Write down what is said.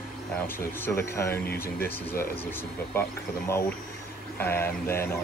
out of silicone, using this as a sort of a buck for the mold, and then I